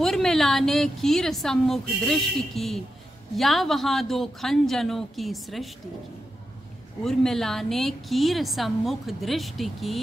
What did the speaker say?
उर्मिला ने कीर सम्मुख दृष्टि की, या वहां दो खंजनों की सृष्टि की। उर्मिला ने कीर सम्मुख दृष्टि की,